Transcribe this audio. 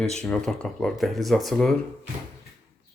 Gördüyünüz kimi otaq qapıları dəhlizə açılır.